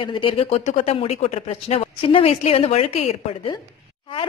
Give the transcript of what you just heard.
இருந்துட்டே இருக்கு. கொத்து கொத்தா முடி கொட்டுற பிரச்சனை, சின்ன வயசுலயே வந்து வழுக்கை ஏற்படுது. ஹேர்.